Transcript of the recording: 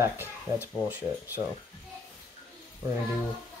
That's bullshit. So we're going to do